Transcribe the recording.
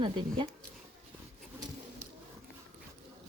아들이야?